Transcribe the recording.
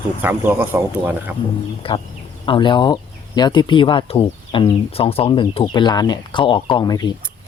ถูกสามตัวก็สองตัวนะครับผม ครับ เอาแล้วที่พี่ว่าถูกอัน221ถูกเป็นล้านเนี่ยเขาออกกล้องไหมพี่?